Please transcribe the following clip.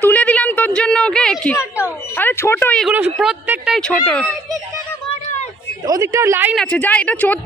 তুলে দিলাম তোর জন্য ওকে। কি আরে ছোট, এগুলো প্রত্যেকটাই ছোট। ওদিকটা লাইন আছে, যা এটা।